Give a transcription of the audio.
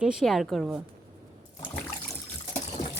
Share করব।